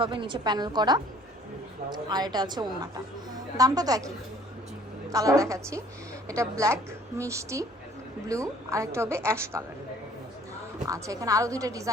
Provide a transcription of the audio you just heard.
হবে নিচে প্যানেল করা, আর এটা আছে ওড়নাটা। দামটা তো একই। কালার দেখাচ্ছি, এটা ব্ল্যাক, মিষ্টি ব্লু, আর একটা হবে অ্যাশ কালার। আচ্ছা, এখানে আরও দুইটা ডিজাইন।